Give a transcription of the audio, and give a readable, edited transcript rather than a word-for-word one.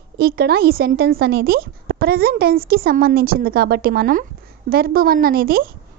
ఇక్కడ ఈ సెంటెన్స్ అనేది ప్రజెంట్ టెన్స్కి సంబంధించింది కాబట్టి మనం వెర్బ్ వన్ అనేది.